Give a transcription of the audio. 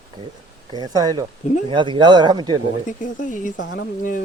കേസായല്ലോ. പിന്നെ? പിന്നെ അത് തീരാതെ തരാൻ പറ്റുമല്ലോ. കോടതി കേസ് ഈ സാധനം.